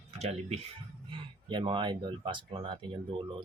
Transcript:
Jollibee. Yan mga idol, pasok lang natin yung dulo.